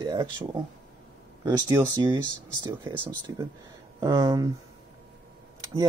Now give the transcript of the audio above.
The actual, or SteelSeries, Steelcase, I'm stupid. Yeah,